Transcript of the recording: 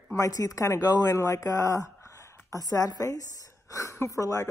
My teeth kind of go in like a sad face, for lack